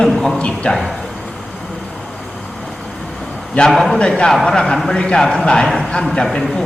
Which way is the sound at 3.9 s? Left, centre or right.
Centre.